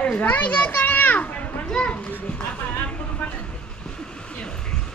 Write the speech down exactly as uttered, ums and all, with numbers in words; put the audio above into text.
Mummy, જો તળાવ. જો.